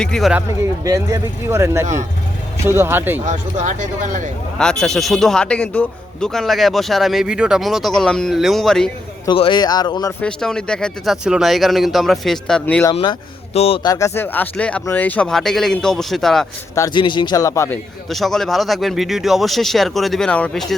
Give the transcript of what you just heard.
বিক্রি করে। আপনি কি ব্যান দিয়ে বিক্রি করেন নাকি শুধু হাটেই? হ্যাঁ, শুধু হাটে দোকান লাগাই। আচ্ছা আচ্ছা, শুধু হাটে কিন্তু দোকান লাগায় বসে। আর আমি এই ভিডিওটা মূলত করলাম লেমুবাড়ি তো এই, আর ওনার ফেসটা উনি দেখাইতে চাচ্ছিল না, এই কারণে কিন্তু আমরা ফেস তার নিলাম না। তো তার কাছে আসলে আপনারা এইসব হাটে গেলে কিন্তু অবশ্যই তারা তার জিনিস ইনশাল্লাহ পাবেন। তো সকলে ভালো থাকবেন, ভিডিওটি অবশ্যই শেয়ার করে দিবেন আমার পেজটি।